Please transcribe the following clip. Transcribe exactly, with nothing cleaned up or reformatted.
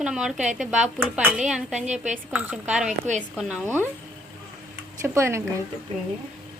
మామిడికాయలు అయితే బాగా పులుపు అండి, అందుకని చెప్పేసి కొంచెం కారం ఎక్కువ వేసుకున్నాము. చెప్పు ఇంకా. మెంతి పిండి.